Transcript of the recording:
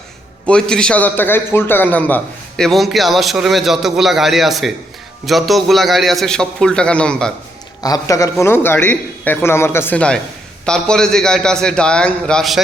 35,000 টাকায় ফুল টাকার নাম্বার। এবং কি আমার শোরুমে যতগুলা গাড়ি আছে সব ফুল টাকার নাম্বার, হাফ টাকার কোনো গাড়ি এখন আমার কাছে নাই। তারপরে যে গাড়িটা আছে ডায়াং রাজশাহী।